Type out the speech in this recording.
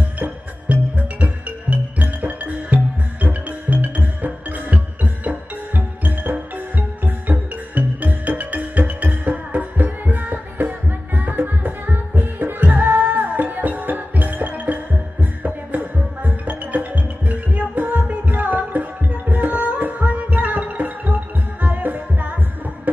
เดี๋ยวมัวไปจองนักร้องคนดังทุกงานเป็นตัง